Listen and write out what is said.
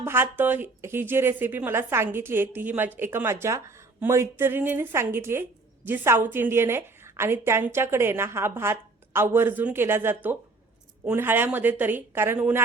भात ही जी रेसिपी मला सांगितली आहे ती ही एका माझ्या मैत्रिणीने सांगितली आहे, जी साऊथ इंडियन आहे आणि त्यांच्याकडे ना हा भात आवर्जून केला जातो उन्हाळ्यामध्ये तरी, कारण उन्हाळ्या.